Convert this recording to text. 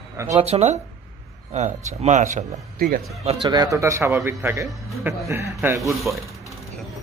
পাচ্ছ না? আচ্ছা, মাশাআল্লাহ, ঠিক আছে। বাচ্চারা এতটা স্বাভাবিক থাকে। হ্যাঁ, গুড বয়।